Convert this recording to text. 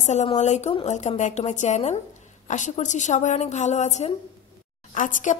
আসসালামু আলাইকুম, welcome back to my channel. আশা করছি সবাই অনেক ভালো আছেন। আজকে।